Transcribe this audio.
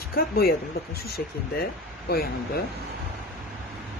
Kat boyadım. Bakın şu şekilde boyandı.